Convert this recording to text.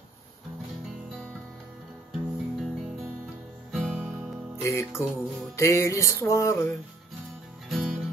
Écoutez l'histoire.